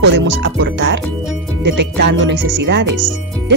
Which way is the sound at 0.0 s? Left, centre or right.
Right.